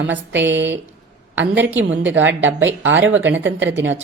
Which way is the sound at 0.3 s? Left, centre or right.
Right.